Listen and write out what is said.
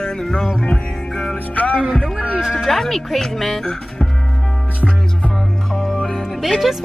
Remember when I used to drive me crazy, man? They just.